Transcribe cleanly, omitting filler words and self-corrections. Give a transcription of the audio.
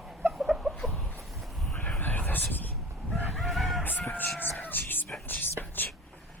Neredesiniz? İspenç, ispenç, ispenç, ispenç.